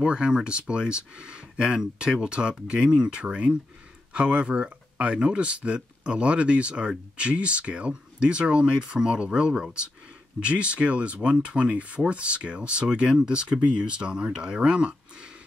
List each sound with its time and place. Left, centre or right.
0.0 s speech: centre